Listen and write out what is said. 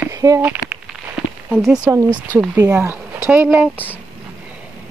Here, and this one used to be a toilet.